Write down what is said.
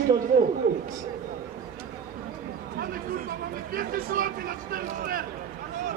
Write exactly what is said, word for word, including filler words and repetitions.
Do dwóch. Mamy kurwa, mamy dwie sytuacje na cztery cztery.